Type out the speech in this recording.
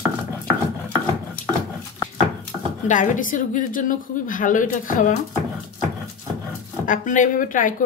ডায়াবেটিসের রোগীদের জন্য খুবই ভালো এটা খাওয়া। আপনারা এভাবে ট্রাই।